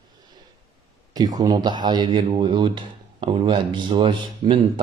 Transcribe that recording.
كيكونوا ضحايا ديال الوعود أو الوعد بالزواج من.